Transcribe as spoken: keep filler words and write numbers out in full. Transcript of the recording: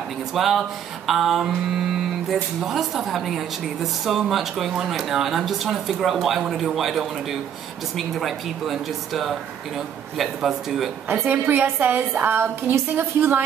Happening as well. Um, there's a lot of stuff happening actually. There's so much going on right now, and I'm just trying to figure out what I want to do and what I don't want to do. Just meeting the right people and just, uh, you know, let the buzz do it. And same Priya says, um, can you sing a few lines?